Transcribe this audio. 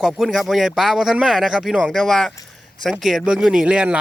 ขอบคุณครับพ่อใหญ่ปลาบ่ทันมานะครับ พี่น้องแต่ว่าสังเกตเบิ่งอยู่นี่แล่นหลาย